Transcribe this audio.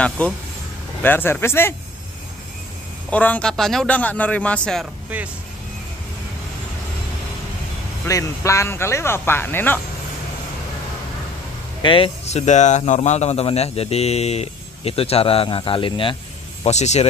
Aku bayar servis nih. Orang katanya udah nggak nerima servis. Plin-plan kali bapak nih, no. Oke, sudah normal teman-teman ya. Jadi itu cara ngakalinnya. Posisi.